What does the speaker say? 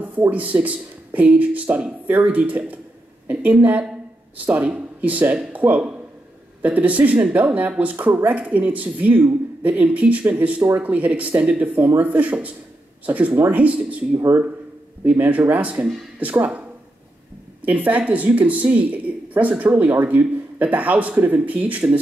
46-page study, very detailed. And in that study, he said, quote, that the decision in Belknap was correct in its view that impeachment historically had extended to former officials, such as Warren Hastings, who you heard Lead Manager Raskin describe. In fact, as you can see, Professor Turley argued that the House could have impeached and the